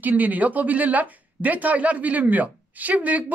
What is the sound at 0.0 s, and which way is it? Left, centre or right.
Speech, right.